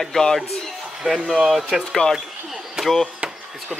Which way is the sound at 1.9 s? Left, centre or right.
Centre.